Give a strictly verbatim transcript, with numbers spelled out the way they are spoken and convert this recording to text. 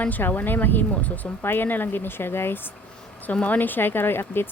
Siya walay mahimo, so sumpayan na lang gid ni siya, guys. So mao ni siya karoy update.